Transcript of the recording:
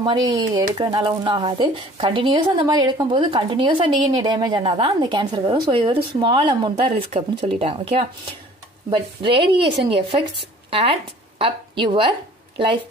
மாதிரி எடுக்கிறனால ஒன்றும் ஆகாது. கண்டினியூஸாக அந்த மாதிரி எடுக்கும்போது கண்டினியூஸாக டிஎன்ஏ டேமேஜ் ஆனால் தான் அந்த கேன்சர் வரும். ஸோ இது ஒரு ஸ்மால் அமௌண்ட் தான் ரிஸ்க் அப்படின்னு சொல்லிட்டாங்க. ஓகேவா? But radiation effects add up your life.